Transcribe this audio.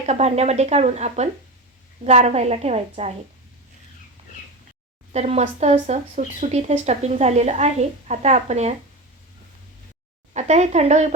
एका भांड्यामध्ये काढून आपण गार व्हायला ठेवायचं आहे. तर मस्त असं सुटसुटीत हे स्टफिंग झालेलं आहे. आता हे थंड होईपर्यंत.